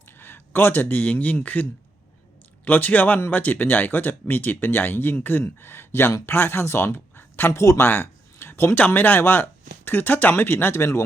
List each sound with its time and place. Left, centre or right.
0.2 s speech: left
2.6 s speech: left
7.9 s a sound: left
8.9 s speech: left